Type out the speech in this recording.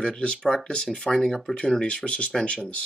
His practice in finding opportunities for suspensions.